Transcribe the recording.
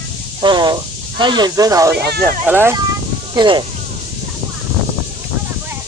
哦，他眼神好好像，好来，进来。